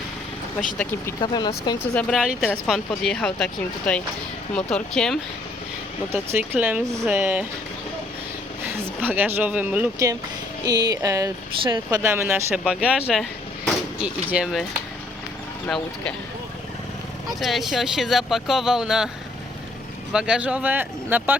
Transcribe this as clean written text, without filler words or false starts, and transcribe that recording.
Właśnie takim pick-upem nas w końcu zabrali. Teraz pan podjechał takim tutaj motorkiem, motocyklem z bagażowym lukiem i przekładamy nasze bagaże i idziemy na łódkę. Czesio się zapakował na bagażowe, na.